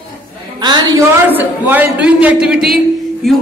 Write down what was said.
And yours, while doing the activity, you